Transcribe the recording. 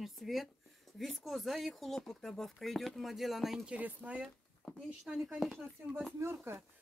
Цвет. Вискоза и хлопок добавка идет. Модель она интересная. И штаны, конечно, всем восьмерка.